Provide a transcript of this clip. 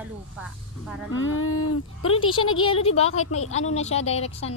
Lupa para lumaki. Pero hindi siya nag-yellow, di ba? Kahit may ano na siya, direct sun.